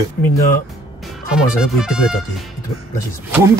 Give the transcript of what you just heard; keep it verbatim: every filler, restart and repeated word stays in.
みんな浜田さんよく言ってくれたって言ってらしいです。本。